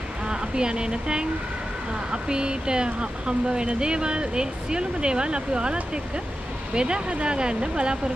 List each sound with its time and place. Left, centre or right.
0.3 s speech: right
2.2 s speech: right